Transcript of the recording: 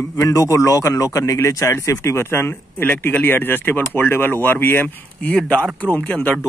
Window को lock unlock करने के लिए child safety button, electrically adjustable foldable ORVM। ये डार्क क्रोम के अंदर।